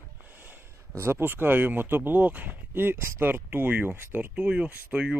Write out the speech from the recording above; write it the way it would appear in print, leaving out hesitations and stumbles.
Запускаю мотоблок і стартую. Стартую, стою.